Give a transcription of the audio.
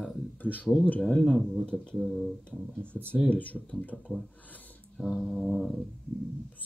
Пришел реально в этот там, МФЦ или что-то там такое.